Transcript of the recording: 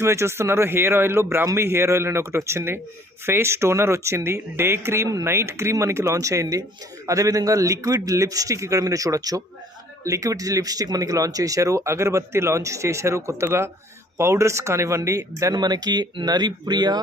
మీరు చూస్తున్నారు హెయిర్ ఆయిల్లో బ్రాహ్మీ హెయిర్ ఆయిల్ అని ఒకటి వచ్చింది, ఫేస్ టోనర్ వచ్చింది, day cream, night cream మనకి లాంచ్ అయింది. అదేవిధంగా లిక్విడ్ లిప్స్టిక్ ఇక్కడ మీరు చూడొచ్చు, లిక్విడ్ లిప్స్టిక్ మనకి లాంచ్ చేశారు. అగరబత్తి లాంచ్ చేశారు కొత్తగా, పౌడర్స్ కానివ్వండి. Then మనకి నరిప్రియ.